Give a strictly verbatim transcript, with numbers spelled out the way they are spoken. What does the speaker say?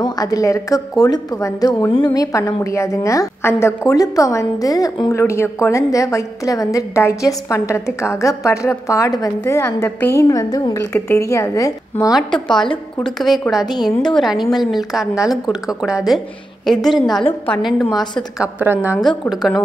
அதில் இருக்க கொழுப்பு வந்து ஒன்றுமே பண்ண முடியாதுங்க. அந்த கொழுப்பை வந்து உங்களுடைய குழந்தை வயிற்றுல வந்து டைஜஸ்ட் பண்ணுறதுக்காக படுற பாடு வந்து அந்த பெயின் வந்து உங்களுக்கு தெரியாது. மாட்டுப்பால் கொடுக்கவே கூடாது. எந்த ஒரு அனிமல் மில்காக இருந்தாலும் கொடுக்கக்கூடாது. எது இருந்தாலும் பன்னெண்டு மாதத்துக்கு அப்புறம் தாங்க கொடுக்கணும்.